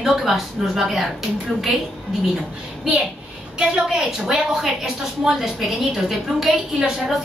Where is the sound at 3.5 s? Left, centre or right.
Centre.